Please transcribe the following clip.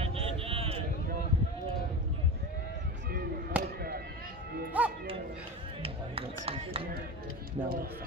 I don't know why he went so good. Now.